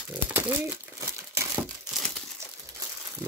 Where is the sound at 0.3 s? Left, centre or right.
Right.